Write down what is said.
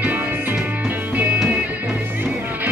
(no speech)